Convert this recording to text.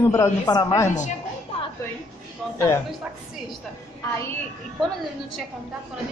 No Panamá, irmão. A gente tinha contato, hein? Contato com os taxistas. Aí, e quando a gente não tinha contato, quando a gente